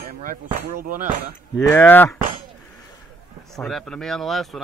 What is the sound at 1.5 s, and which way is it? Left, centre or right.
Speech, centre.